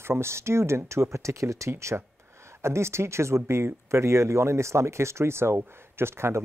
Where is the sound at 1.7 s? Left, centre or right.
Right.